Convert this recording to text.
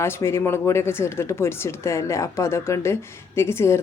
കാശ്മീരി മുളക് പൊടിയൊക്കെ ചേർത്തിട്ട് പൊരിച്ചെടുത്തതല്ലേ. അപ്പോൾ അതൊക്കെ ഉണ്ട് ഇതിലേക്ക് ചേർത്ത്.